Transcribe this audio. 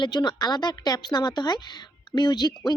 জন্য আলাদা একটা অ্যাপস নামাতে হয়, মিউজিক।